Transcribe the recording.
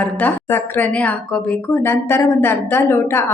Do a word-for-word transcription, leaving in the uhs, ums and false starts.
ಅರ್ಧ ಸಕ್ಕರೆನೇ ಹಾಕೋಬೇಕು. ನಂತರ ಒಂದು ಅರ್ಧ ಲೋಟ.